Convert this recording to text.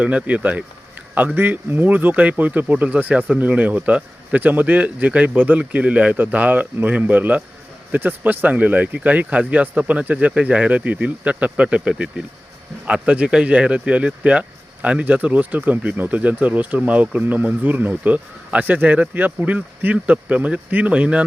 करण्यात येत आहे. अगदी मूळ जो काही पवित्र पोर्टलचा शासन निर्णय होता, त्याच्यामध्ये जे काही बदल केलेले आहेत 10 नोव्हेंबरला, त्याच्यात स्पष्ट सांगलेलं आहे की काही खाजगी आस्थापनाच्या ज्या काही जाहिराती येतील त्या टप्प्याटप्प्यात येतील. आत्ता जे काही जाहिराती आले त्या आणि ज्याचं रोस्टर कंप्लीट नव्हतं, ज्यांचं रोस्टर मावाकडनं मंजूर नव्हतं, अशा जाहिराती या पुढील 3 टप्प्या म्हणजे 3 महिन्यां.